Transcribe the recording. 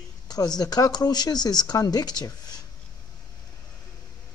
Because the cockroaches is conductive.